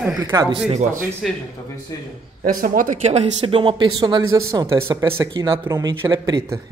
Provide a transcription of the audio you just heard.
Complicado esse negócio. Talvez seja, talvez seja. Essa moto aqui, ela recebeu uma personalização, tá? Essa peça aqui, naturalmente, ela é preta.